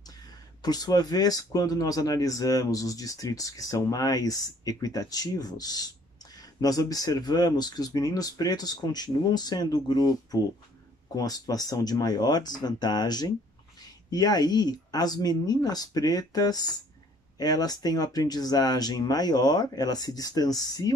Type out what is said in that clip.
Por sua vez, quando nós analisamos os distritos que são mais equitativos, nós observamos que os meninos pretos continuam sendo o grupo com a situação de maior desvantagem, e aí as meninas pretas, elas têm uma aprendizagem maior, elas se distanciam.